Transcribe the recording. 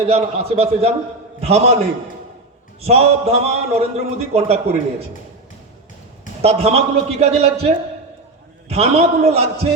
যান, আশেপাশে যান, ধামা নেই, সব ধামা নরেন্দ্র মোদী কন্ট্যাক্ট করে নিয়েছে। তার ধামাগুলো কি কাজে লাগছে? ধামাগুলো লাগছে।